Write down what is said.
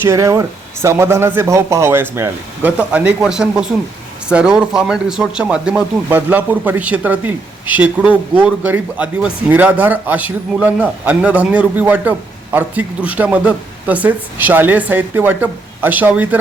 चेहऱ्यावर समाधानाचे भाव पाहावयास मिळाले. गत अनेक वर्षांपासून सरोवर फार्म अँड रिसॉर्टच्या माध्यमातून बदलापूर परिक्षेत्रातील शेकडो गोर गरीब आदिवासी निराधार आश्रित मुलांना अन्नधान्यरूपी वाटप, आर्थिकदृष्ट्या मदत तसेच शालेय साहित्य वाटप अशा विविध.